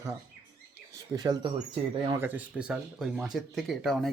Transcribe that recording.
Special তো হচ্ছে এটাই আমার কাছে স্পেশাল, ওই মাছের থেকে এটা অনেক।